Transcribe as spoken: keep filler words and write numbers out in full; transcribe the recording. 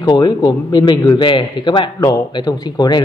Khối của bên mình gửi về thì các bạn đổ cái thùng sinh khối này.